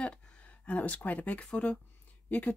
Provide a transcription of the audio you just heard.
it, and it was quite a big photo. You could